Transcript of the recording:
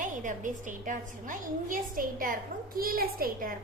இதை அப்படியே ஸ்ட்ரெயிட்டாக வச்சுருங்க. இங்கே ஸ்ட்ரெயிட்டாக இருக்கணும், கீழே ஸ்ட்ரெயிட்டாக இருக்கணும்.